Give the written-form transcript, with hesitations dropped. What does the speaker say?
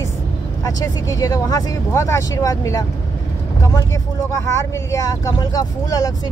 अच्छे से कीजिए। तो वहाँ से भी बहुत आशीर्वाद मिला। कमल के फूलों का हार मिल गया, कमल का फूल अलग से।